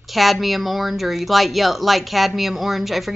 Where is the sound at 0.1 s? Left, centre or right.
Centre.